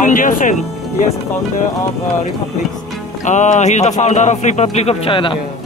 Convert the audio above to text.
Sun Yat-sen. Yes, founder of Republic. He is the founder of Republic of China. Yeah.